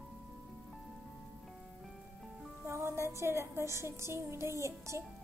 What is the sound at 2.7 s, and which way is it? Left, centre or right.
Music, right.